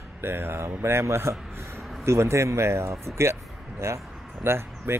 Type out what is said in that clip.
Để bên em tư vấn thêm về phụ kiện. Đấy. Đây, bên.